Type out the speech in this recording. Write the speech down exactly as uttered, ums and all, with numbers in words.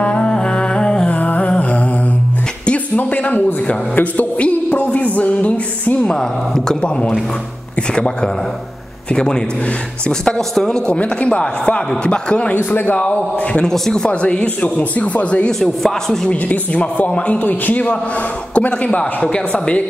Isso não tem na música. Eu estou improvisando em cima do campo harmônico. E fica bacana. Fica bonito. Se você está gostando, comenta aqui embaixo. Fábio, que bacana isso, legal. Eu não consigo fazer isso, eu consigo fazer isso, eu faço isso de uma forma intuitiva. Comenta aqui embaixo, eu quero saber.